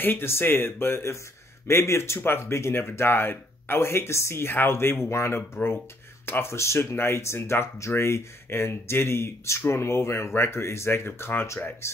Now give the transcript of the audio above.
I hate to say it, but if Tupac and Biggie never died, I would hate to see how they would wind up broke off of Suge Knights and Dr. Dre and Diddy screwing them over in record executive contracts.